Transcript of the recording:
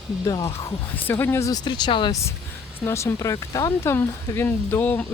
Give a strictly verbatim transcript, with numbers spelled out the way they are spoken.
Даху. Сьогодні зустрічалась з нашим проєктантом. Він до,